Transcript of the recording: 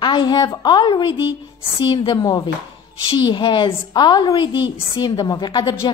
I have already seen the movie. She has already seen the movie. قادر تجي.